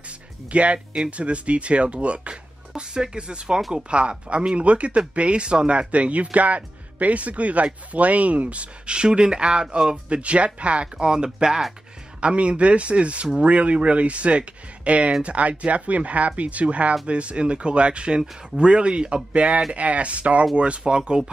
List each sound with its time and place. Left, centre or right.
0.5 s speech: right; by 11.6 s centre
12.2 s speech: right